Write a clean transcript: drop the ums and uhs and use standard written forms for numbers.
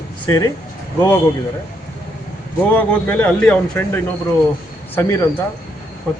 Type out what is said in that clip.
ಸೇರಿ ಗೋವಾಗೆ ಹೋಗಿದ್ದಾರೆ. ಗೋವಾಗೆ ಹೋದ್ಮೇಲೆ ಅಲ್ಲಿ ಅವನ ಫ್ರೆಂಡ್ ಇನ್ನೊಬ್ಬರು ಸಮೀರ್ ಅಂತ ಮತ್ತು.